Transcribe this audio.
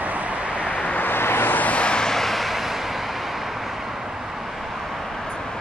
(no speech)